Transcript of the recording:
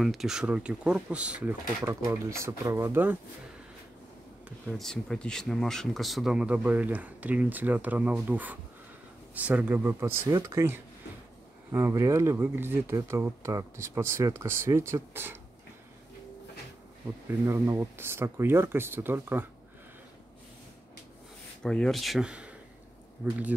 Довольно-таки широкий корпус, легко прокладываются провода. Такая вот симпатичная машинка. Сюда мы добавили три вентилятора на вдув с RGB подсветкой. А в реале выглядит это вот так. То есть подсветка светит вот примерно вот с такой яркостью, только поярче выглядит.